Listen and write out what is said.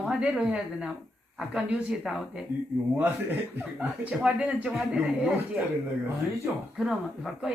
청와대로 해야 되나? 아까 뉴스에 나오대. 용와대. 청와대는 청와대로 해야지. 용자를 내가. 아니죠. 그러면 바꿔.